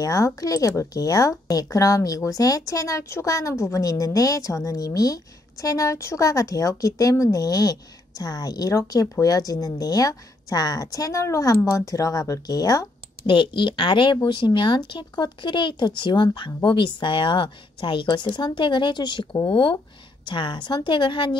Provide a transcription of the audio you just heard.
클릭해 볼게요. 네, 그럼 이곳에 채널 추가하는 부분이 있는데 저는 이미 채널 추가가 되었기 때문에 자, 이렇게 보여지는데요. 자, 채널로 한번 들어가 볼게요. 네, 이 아래에 보시면 캡컷 크리에이터 지원 방법이 있어요. 자, 이것을 선택을 해주시고, 자, 선택을 하니